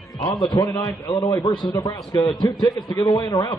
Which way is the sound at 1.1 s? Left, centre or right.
Left.